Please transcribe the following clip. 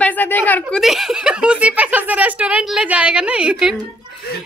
पैसा देगा और खुद ही उसी पैसा से रेस्टोरेंट ले जाएगा। नहीं।